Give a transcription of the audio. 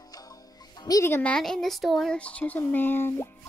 Meeting a man in the store. Let's choose a man.